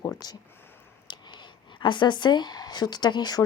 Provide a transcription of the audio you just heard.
করছি। আস্তে আস্তে সুচটাকে।